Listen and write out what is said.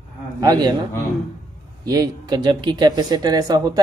आ गया ना? ये जबकि कैपेसिटर ऐसा होता।